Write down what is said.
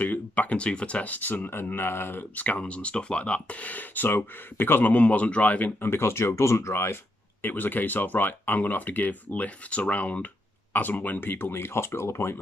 Back and to for tests and scans and stuff like that. So because my mum wasn't driving and because Joe doesn't drive, it was a case of, right, I'm going to have to give lifts around as and when people need hospital appointments.